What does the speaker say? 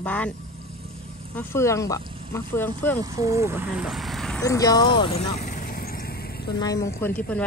บ้าน มะเฟืองบ่ มะเฟืองเฟื่องฟูบ่หันบ่ ต้นยอเลยเนาะ ต้นไม้มงคลที่เพิ่นว่า